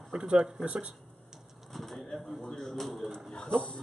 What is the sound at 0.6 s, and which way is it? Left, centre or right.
Speech, right.